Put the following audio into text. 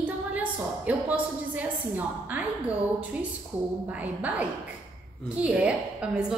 Então, olha só, eu posso dizer assim, ó, I go to school by bike, que é a mesma